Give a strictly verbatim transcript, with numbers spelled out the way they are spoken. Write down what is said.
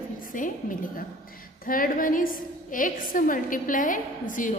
फिर से मिलेगा। Third one is x multiply zero.